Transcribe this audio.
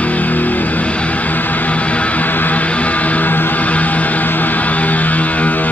(no speech)